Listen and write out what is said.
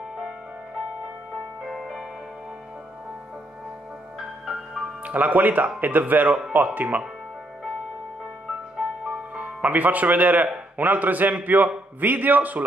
La qualità è davvero ottima. Ma vi faccio vedere un altro esempio video sulla